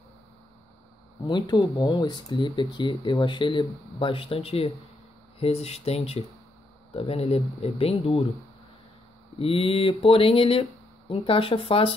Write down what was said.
Muito bom esse clipe aqui, eu achei ele bastante resistente, tá vendo? Ele é bem duro. E porém ele encaixa fácil.